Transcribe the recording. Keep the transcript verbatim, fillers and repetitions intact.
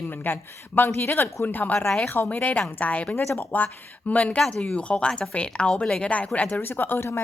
เหมือนกัน บางทีถ้าเกิดคุณทำอะไรให้เขาไม่ได้ดั่งใจเปิ้ลก็จะบอกว่ามันก็อาจจะอยู่เขาก็อาจจะ fade out ไปเลยก็ได้ คุณอาจจะรู้สึกว่าเออทำไม